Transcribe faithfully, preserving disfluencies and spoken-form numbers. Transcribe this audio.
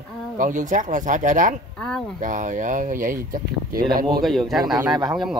Còn giường sắt là sợ trời đánh. Ờ. Trời ơi, vậy chắc vậy là mua cái giường sắt nào nay bà không dám ngủ.